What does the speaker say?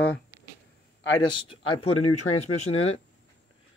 I put a new transmission in it.